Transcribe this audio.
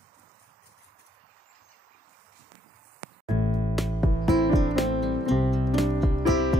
(no speech)